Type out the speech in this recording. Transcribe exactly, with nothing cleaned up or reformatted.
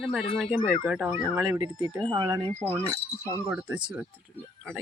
മരുന്ന് വാങ്ങിക്കാൻ പോയേക്കാം കേട്ടോ. ഞങ്ങളിവിടെ ഇരുത്തിയിട്ട് ആളാണെങ്കിൽ ഫോൺ ഫോൺ കൊടുത്ത് വെച്ച് വെച്ചിട്ടുണ്ട് അവിടെ.